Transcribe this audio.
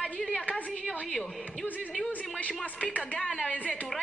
Ajili ya kazi hiyo hiyo. Juzi juzi, Mheshimiwa Spika, Ghana wenzetu.